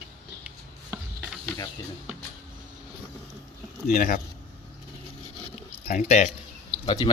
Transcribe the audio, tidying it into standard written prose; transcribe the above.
นี่ครับเห็นไหม นี่นะครับ ถังแตกเราที่มา